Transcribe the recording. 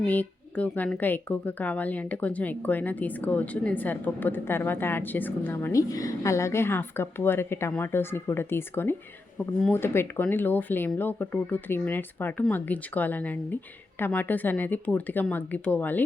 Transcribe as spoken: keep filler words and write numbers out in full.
మీకు కనుక ఎక్కువగా కావాలి అంటే కొంచెం ఎక్కువైనా తీసుకోవచ్చు. నేను సరిపోకపోతే తర్వాత యాడ్ చేసుకుందామని. అలాగే హాఫ్ కప్పు వరకు టమాటోస్ని కూడా తీసుకొని ఒక మూత పెట్టుకొని లో ఫ్లేమ్లో ఒక two to three minutes పాటు మగ్గించుకోవాలనండి. టమాటోస్ అనేది పూర్తిగా మగ్గిపోవాలి.